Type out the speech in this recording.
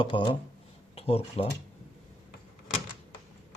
Kapağı torkla.